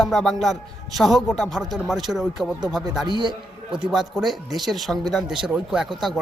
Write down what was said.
আমরা বাংলার সহ গোটা ভারতের মানুষের ঐক্যবদ্ধভাবে দাঁড়িয়ে প্রতিবাদ করে দেশের সংবিধান, দেশের ঐক্য একতা।